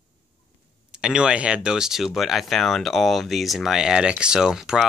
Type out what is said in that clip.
I knew I had those two, but I found all of these in my attic, so